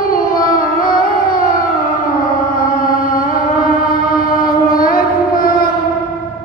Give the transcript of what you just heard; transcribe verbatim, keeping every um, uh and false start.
الله أكبر.